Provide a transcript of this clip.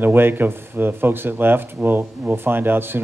The wake of the folks that left, we'll find out sooner.